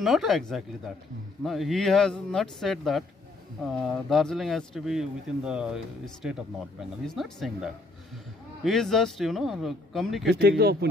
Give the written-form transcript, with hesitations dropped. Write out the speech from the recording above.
Not exactly that. No, he has not said that Darjeeling has to be within the state of North Bengal. He's not saying that. He is just communicating.